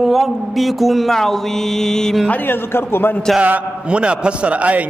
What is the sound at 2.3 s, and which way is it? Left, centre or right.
Speech, left.